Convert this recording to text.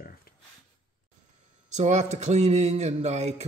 So after cleaning and I